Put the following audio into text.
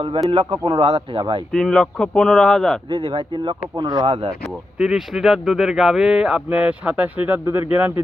3,15,000 টাকা ভাই। 3,15,000। জি জি ভাই, 3,15,000। 30 লিটার দুধের গাভী আপনি 27 লিটার দুধের গ্যারান্টি।